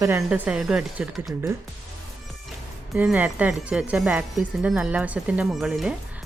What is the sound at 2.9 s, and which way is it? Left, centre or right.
Speech, centre.